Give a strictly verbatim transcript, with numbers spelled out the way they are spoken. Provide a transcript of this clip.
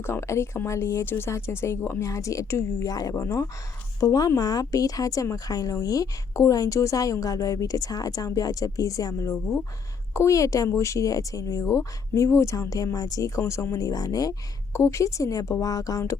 ကောင်အဲ့ဒီကောင်မလေးရဲ့စူးစမ်းခြင်းစိတ်ကိုအများကြီးအတုယူရတယ်ပေါ့နော်။ဘဝမှာပေးထားချက်မခိုင်လုံရင်ကိုယ်တိုင်စူးစမ်းရုံကလွဲပြီးတခြားအကြောင်းပြချက်ပေးစရာမလိုဘူး။ကိုယ့်ရဲ့တန်ဖိုးရှိတဲ့အချိန်တွေကိုမီးဖိုချောင်ထဲမှာချည်းကုန်ဆုံးမနေပါနဲ့။ကိုယ်ဖြစ်ချင်တဲ့ဘဝကောင်း။